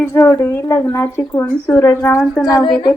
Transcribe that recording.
जोडवी, लग्नाची खून, सूरजरावांचं नाव घेते.